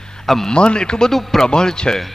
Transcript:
આ મન એટલું બધું પ્રબળ છે.